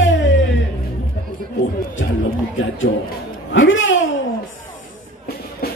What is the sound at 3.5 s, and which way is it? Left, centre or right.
Speech, left.